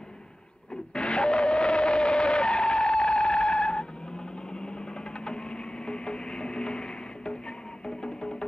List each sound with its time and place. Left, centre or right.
0.9 s vehicle: left
5.2 s a sound: left
7.8 s music: left